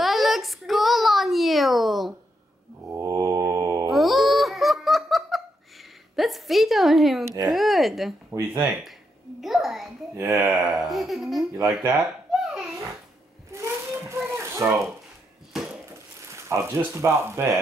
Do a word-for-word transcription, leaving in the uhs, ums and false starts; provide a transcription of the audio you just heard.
That looks cool on you. Oh. Oh, that's fit on him. Yeah. Good. What do you think? Good. Yeah. You like that? Yeah. Let me put it So, I'll just about bet.